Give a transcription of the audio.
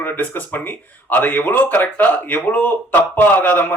Discuss பண்ணி அதை எவ்வளோ கரெக்டா, எவ்வளோ தப்பா ஆகாத மாதிரி.